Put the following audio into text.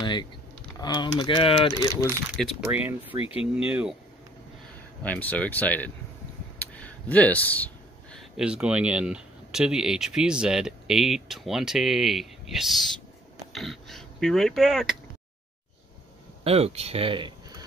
Like, oh my god, it's brand freaking new. I'm so excited. This is going in to the HP Z820. Yes. Be right back. Okay.